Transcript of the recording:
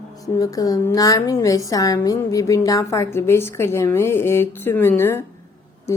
Şimdi bakalım Nermin ve Şermin birbirinden farklı 5 kalemi tümünü.